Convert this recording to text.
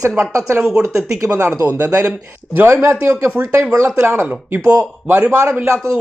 വട്ടച്ചെലവ് കൊടുത്ത് എത്തിക്കുമെന്നാണ് തോന്നുന്നത്. എന്തായാലും ജോയ് മാത്യു ഒക്കെ ഫുൾ ടൈം വെള്ളത്തിലാണല്ലോ. ഇപ്പോൾ വരുമാനമില്ലാത്തത്.